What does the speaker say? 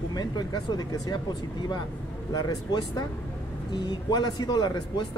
Documento en caso de que sea positiva la respuesta y cuál ha sido la respuesta.